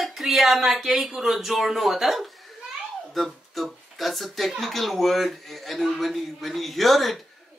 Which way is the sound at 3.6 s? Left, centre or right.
Centre.